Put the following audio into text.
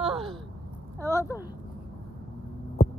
Water.